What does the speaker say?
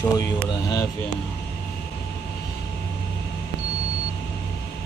Show you what I have here.